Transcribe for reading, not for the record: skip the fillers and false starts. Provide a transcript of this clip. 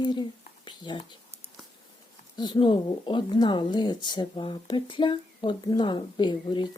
5. Знову одна лицева петля, одна виворітня.